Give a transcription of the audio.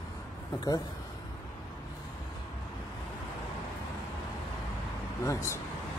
Okay. Nice.